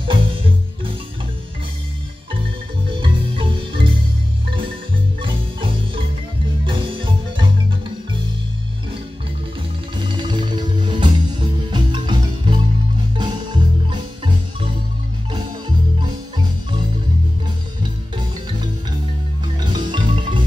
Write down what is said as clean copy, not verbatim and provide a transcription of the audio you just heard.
(no speech)